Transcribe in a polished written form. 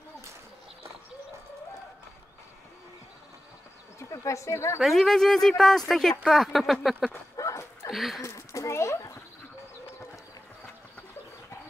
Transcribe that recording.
Tu peux passer, va. Vas-y, vas-y, vas-y, passe, t'inquiète pas.